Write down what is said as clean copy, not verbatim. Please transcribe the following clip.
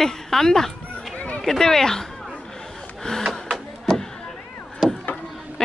Anda, que te vea.